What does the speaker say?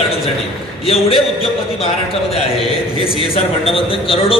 गार्डनसाठी. एवढे उद्योगपती महाराष्ट्रामध्ये आहेत, हे CSR फंडामध्ये करोडो.